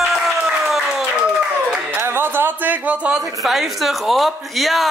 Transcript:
En wat had ik? Wat had ik? 50 op? Ja!